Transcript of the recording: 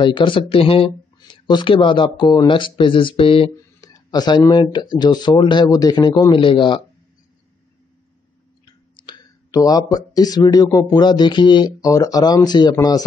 कर सकते हैं। उसके बाद आपको नेक्स्ट पेजेस पे असाइनमेंट जो सोल्ड है वो देखने को मिलेगा। तो आप इस वीडियो को पूरा देखिए और आराम से अपना।